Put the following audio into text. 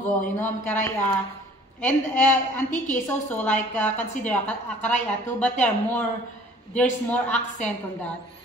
You know, Karay-a. And Antique is also like considered a Karay-a too, but there's more accent on that.